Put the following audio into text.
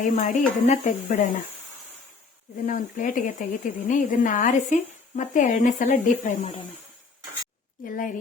ಮಾಡಿ ಇದನ್ನು ತೆಗೆದ್ಬಿಡೋಣ. ಇದನ್ನು ಒಂದು ಪ್ಲೇಟಿಗೆ ತೆಗಿತಿದ್ದೀನಿ. ಇದನ್ನು ಆರಿಸಿ ಮತ್ತೆ ಎರಡನೇ ಸಲ ಡೀಪ್ ಫ್ರೈ ಮಾಡೋಣ. ಎಲ್ಲ.